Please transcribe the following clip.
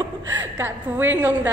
Gak bingung.